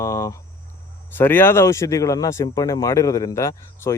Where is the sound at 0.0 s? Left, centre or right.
Centre.